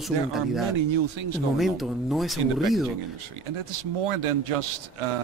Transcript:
Su mentalidad. Un momento, no es aburrido.